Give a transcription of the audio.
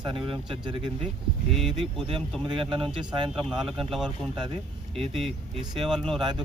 నిర్వహించడం జరిగింది. ఇది ఉదయం 9 గంటల నుంచి సాయంత్రం 4 గంటల వరకు ఉంటుంది. ఈ సేవలను రాయదుర్గ.